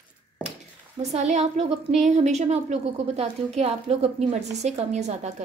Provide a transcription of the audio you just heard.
मसाले आप लोग अपने, हमेशा मैं आप लोगों को बताती हूँ कि आप लोग अपनी मर्ज़ी से कम या ज़्यादा कर।